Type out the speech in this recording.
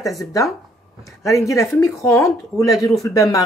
تاع زبدة غادي نديرها في ال micro-ondes ولا ديروا في ال bain.